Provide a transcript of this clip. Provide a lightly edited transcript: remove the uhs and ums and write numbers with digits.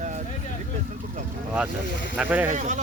ও আচ্ছা, না করে খাইছো।